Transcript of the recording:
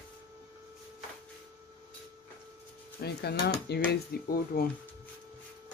And you can now erase the old one.